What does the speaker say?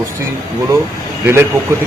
বস্তিগুলো রেলের পক্ষ থেকে।